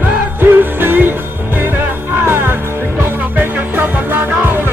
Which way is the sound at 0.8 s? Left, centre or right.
Right.